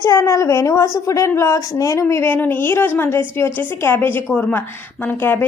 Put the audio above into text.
Channel Venuvasu food and blogs. నేను మీ వేణుని. ఈరోజు మన రెసిపీ వచ్చేసి క్యాబేజీ కూర్మా. మనం క్యాబేజీ